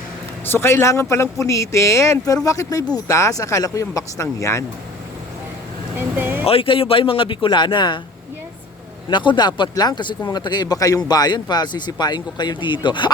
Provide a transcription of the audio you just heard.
So kailangan palang punitin. Pero bakit may butas? Akala ko yung box ng yan. And then, Oy, kayo ba yung mga Bicolana? Yes po. Nako, dapat lang kasi kung mga taga-iba kayong bayan, pasisipain ko kayo dito.